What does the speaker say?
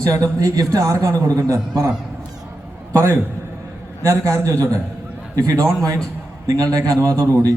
തീർച്ചയായിട്ടും ഈ ഗിഫ്റ്റ് ആർക്കാണ് കൊടുക്കേണ്ടത്? പറയൂ. ഞാനൊരു കാര്യം ചോദിച്ചോട്ടെ, if you don't mind, നിങ്ങളുടെയൊക്കെ അനുവാദത്തോടു കൂടി.